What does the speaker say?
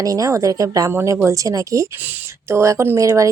জানি না, ওদেরকে ব্রাহ্মণে বলছে নাকি। তো এখন মেয়ের বাড়ি।